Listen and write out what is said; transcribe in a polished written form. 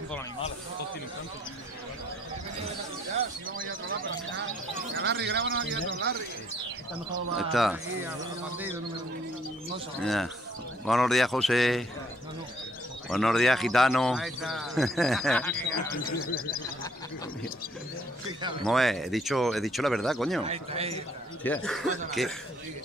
Los animales, todos tienen canto. Ahí está. Buenos días, José. Buenos días, gitano. Vamos a ver, he dicho la verdad, coño. Sí, es que.